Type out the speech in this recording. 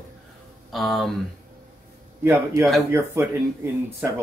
You have your foot in several.